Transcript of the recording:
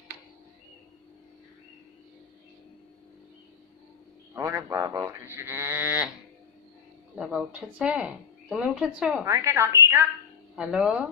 ওরে বাবা, উঠেছে রে। বাবা উঠেছে? তুমি উঠেছো? হ্যালো।